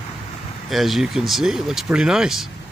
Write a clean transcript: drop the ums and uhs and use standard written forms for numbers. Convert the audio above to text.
As you can see, it looks pretty nice.